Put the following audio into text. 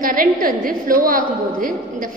current வந்து flow ஆகும்போது இந்த